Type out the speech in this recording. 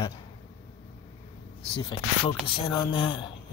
See if I can focus in on that.